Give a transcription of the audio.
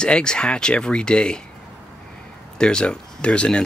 Eggs hatch every day. There's an